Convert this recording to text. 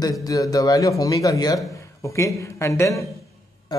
The value of omega here, okay, and then